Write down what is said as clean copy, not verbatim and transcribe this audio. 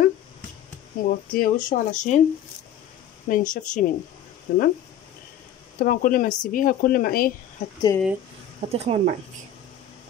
مغطيه وشه علشان ما ينشفش مني. تمام. طبعا كل ما تسيبيها كل ما إيه هتخمر معاكي.